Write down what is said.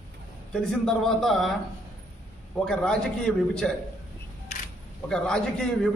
తెలిసిన తర్వాత ఒక రాజకీయ వ్యభిచారి.